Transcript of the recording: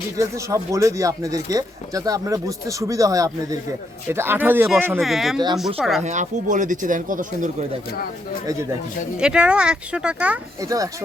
ডিটেলসে সব বলে দিই আপনাদেরকে, যাতে আপনারা বুঝতে সুবিধা হয় আপনাদেরকে। এটা আঠা দিয়ে বসানো কিন্তু, এটা অ্যাম্বুশ করা। হ্যাঁ, আপু বলে দিচ্ছে, দেখেন কত সুন্দর করে দেখেন, এই যে দেখেন। এটারও 100 টাকা। এটাও 100।